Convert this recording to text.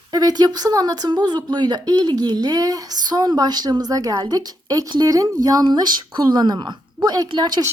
Evet, yapısal anlatım bozukluğuyla ilgili son başlığımıza geldik. Eklerin yanlış kullanımı. Bu ekler çeşitli